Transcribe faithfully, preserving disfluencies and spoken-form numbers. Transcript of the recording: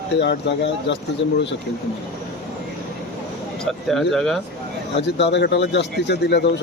ते आठ जागा जास्तीच्या मिळू शकतील तुम्हाला. सात ते आठ जागा. अजितदादा गटाला जास्तीच्या दिल्या जाऊ.